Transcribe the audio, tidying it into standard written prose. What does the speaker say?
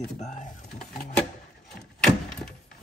Get by before.